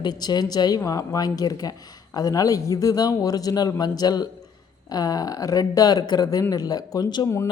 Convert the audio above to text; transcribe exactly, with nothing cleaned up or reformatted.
Change ஆகி வா வாங்கியிருக்கேன். அதனால் இதுதான் ஒரிஜினல் மஞ்சள், ரெட்டாக இருக்கிறதுன்னு இல்லை, கொஞ்சம் முன்ன.